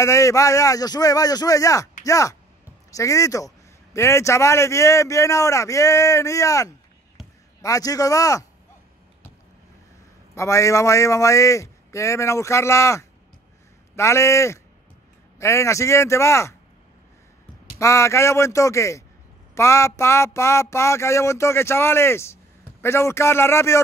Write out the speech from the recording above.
Ahí, va, ya, Josué, va, Josué, ya, ya. Seguidito. Bien, chavales, bien, bien ahora. Bien, Ian. Va, chicos, va. Vamos ahí, vamos ahí, vamos ahí. Bien, ven a buscarla. Dale. Venga, siguiente, va. Va, que haya buen toque. Pa, pa, pa, pa, que haya buen toque, chavales. Ven a buscarla rápido.